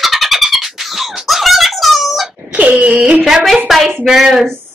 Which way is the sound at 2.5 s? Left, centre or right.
Right.